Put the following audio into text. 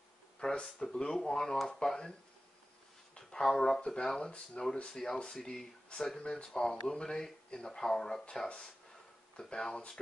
Press the blue on-off button to power up the balance. Notice the LCD segments all illuminate in the power-up test. The balance